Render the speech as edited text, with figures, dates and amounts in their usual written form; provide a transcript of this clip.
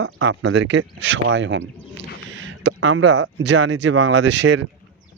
আপনাদেরকে সহায় হন। তো আমরা জানি যে বাংলাদেশের